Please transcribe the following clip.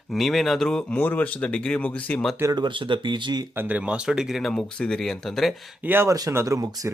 ನೀವೇನಾದರೂ 3 ವರ್ಷದ ಡಿಗ್ರಿ ಮುಗಿಸಿ ಮತ್ತೆರಡು ವರ್ಷದ PG ಅಂದ್ರೆ ಮಾಸ್ಟರ್ ಡಿಗ್ರಿನ ಮುಗಿಸಿದಿರಿ ಅಂತಂದ್ರೆ ಯಾವ ವರ್ಷನಾದ್ರೂ ಮುಗಿಸಿರಿ.